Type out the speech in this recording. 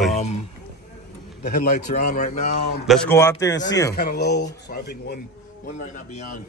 The headlights are on right now. Let's go out there and see them. Kind of low, so I think one might not be on.